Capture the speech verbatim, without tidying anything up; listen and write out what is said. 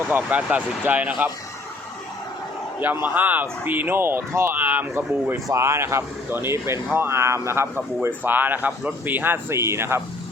ประกอบการตัดสินใจนะครับ ยามาฮ่าฟีโน่ท่ออาร์มกระบูไฟฟ้านะครับ ตัวนี้เป็นท่ออาร์มนะครับกระบูไฟฟ้านะครับ รถปี ห้าสี่ นะครับ